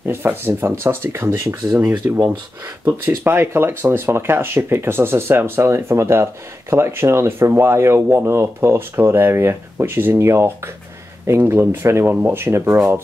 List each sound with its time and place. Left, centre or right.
0.0 s speech: right